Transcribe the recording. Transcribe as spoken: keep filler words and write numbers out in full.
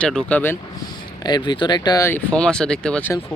ঢোকাবেন। এর ভিতরে একটা ফোম আছে দেখতে পাচ্ছেন।